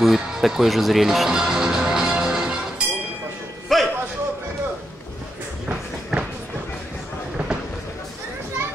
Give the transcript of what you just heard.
Будет такой же зрелищный.